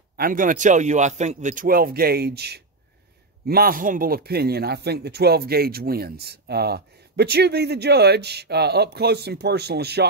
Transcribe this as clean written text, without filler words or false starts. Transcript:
I'm going to tell you, I think the 12 gauge, my humble opinion, I think the 12 gauge wins. But you be the judge, up close and personal, shot.